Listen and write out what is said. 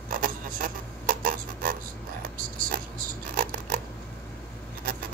That was a decision, but those were those labs' decisions to do what they did. Even if they